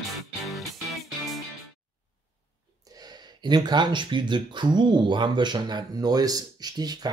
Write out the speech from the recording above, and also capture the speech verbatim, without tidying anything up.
In dem Kartenspiel The Crew haben wir schon ein neues Stichkartenspiel.